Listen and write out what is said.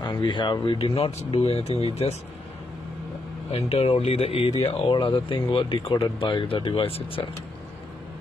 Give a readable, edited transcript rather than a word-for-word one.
And we did not do anything, we just enter only the area, all other things were decoded by the device itself.